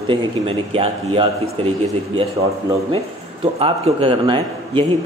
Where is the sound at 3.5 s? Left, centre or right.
Right.